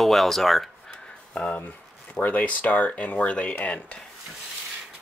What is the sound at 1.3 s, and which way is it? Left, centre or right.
Speech, left.